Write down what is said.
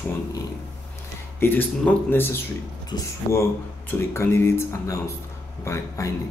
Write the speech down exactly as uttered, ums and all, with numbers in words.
Sworn in. It is not necessary to swear to the candidates announced by I N E C.